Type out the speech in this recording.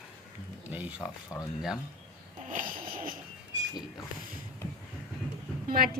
এই সব সরঞ্জাম। এই দেখো। মাটি।